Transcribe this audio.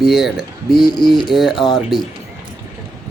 Beard, BEARD.